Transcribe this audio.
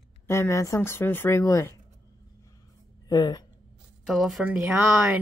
Hey man, thanks for the free money. Yeah. Fell off from behind.